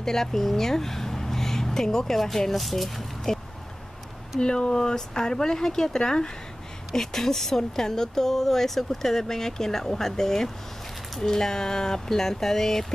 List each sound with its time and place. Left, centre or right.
0.0 s speech: centre
3.3 s speech: centre
6.9 s speech: centre